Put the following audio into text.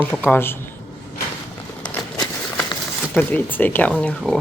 Покажу. Подивіться, яке у них.